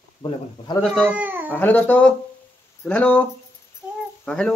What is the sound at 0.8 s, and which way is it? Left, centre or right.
Speech, centre.